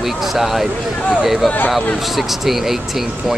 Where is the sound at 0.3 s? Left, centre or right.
Centre.